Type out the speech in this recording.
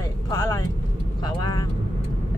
เพราะอะไรขวาว่าง